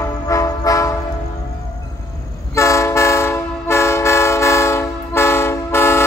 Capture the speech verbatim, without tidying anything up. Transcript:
(no speech)